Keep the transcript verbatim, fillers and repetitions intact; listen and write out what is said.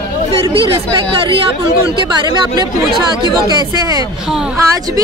फिर भी रिस्पेक्ट कर रही है आप उनको, उनके बारे में आपने पूछा कि वो कैसे हैं। हाँ। आज भी।